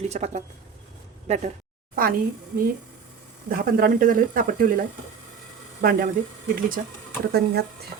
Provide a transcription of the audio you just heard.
इडलीच्या पात्रात बॅटर. पाणी मी 10-15 मिनटं झाले तापत ठेवलेलं आहे भांड्यामध्ये इडलीच्या. तर आता मी ह्यात.